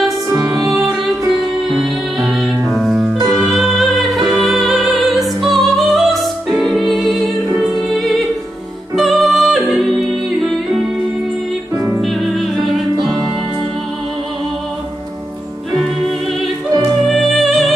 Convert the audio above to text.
Sorte e che sospiri la libertà.